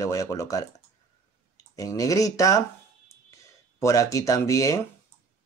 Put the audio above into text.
Le voy a colocar en negrita. Por aquí también.